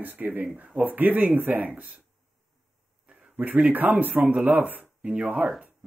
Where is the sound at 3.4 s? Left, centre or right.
Right.